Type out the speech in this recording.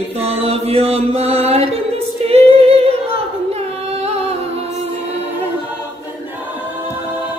With all of your might in the still of the night.